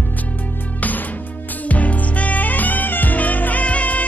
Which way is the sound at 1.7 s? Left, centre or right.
Left.